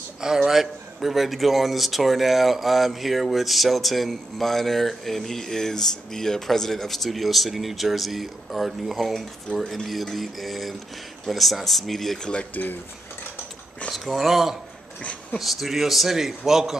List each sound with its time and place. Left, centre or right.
0.2 s a man's voice: centre
12.2 s speech: centre
13.9 s a man's voice: centre